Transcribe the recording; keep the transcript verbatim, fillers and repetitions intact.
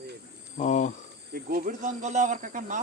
ও। এই গভীর জঙ্গলে আবার কাকা না।